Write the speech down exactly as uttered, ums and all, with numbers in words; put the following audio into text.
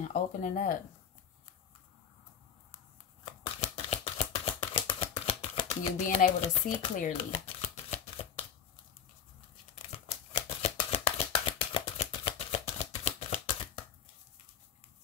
Opening up. You being able to see clearly.